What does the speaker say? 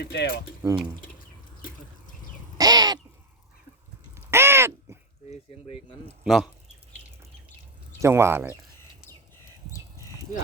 บีบแตรวะ เสียงเบรกมัน เนาะ จังหวะแหละ